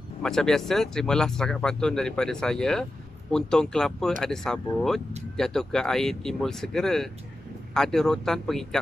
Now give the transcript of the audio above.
Macam biasa, terimalah serangkap pantun daripada saya. Untung kelapa ada sabut, jatuh ke air timbul segera. Ada rotan pengikat.